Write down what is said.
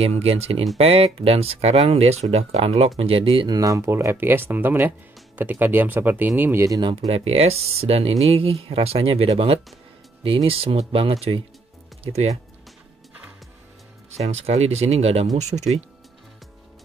Game Genshin Impact, dan sekarang dia sudah ke unlock menjadi 60 fps teman-teman ya. Ketika diam seperti ini menjadi 60 fps, dan ini rasanya beda banget. Di ini smooth banget cuy. Gitu ya. Sayang sekali di sini nggak ada musuh cuy.